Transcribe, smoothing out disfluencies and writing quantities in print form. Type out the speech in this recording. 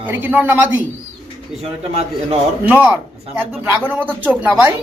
এটা কি নর না মাদি? পিছনে একটা মাদি, নর। নর, একদম ড্রাগনের মতো চোখ না ভাই?